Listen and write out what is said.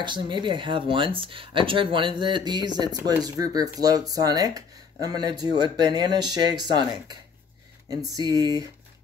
Actually, maybe I have once. I tried one of these. It was Root Beer Float Sonic. I'm going to do a Banana Shake Sonic and see.